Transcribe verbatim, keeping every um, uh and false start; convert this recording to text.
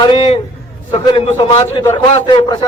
हमारी सकल हिंदू समाज की दरख्वास्त है प्रशासन।